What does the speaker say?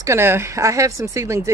I have some seedlings.